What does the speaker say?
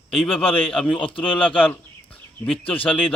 এই ব্যাপারে আমি অত্র এলাকার বিত্তশালী।